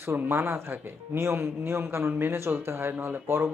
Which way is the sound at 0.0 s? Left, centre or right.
Right.